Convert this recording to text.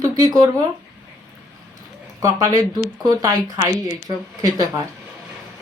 তো কী করব, কপালের দুঃখ, তাই খাই, এইসব খেতে হয়।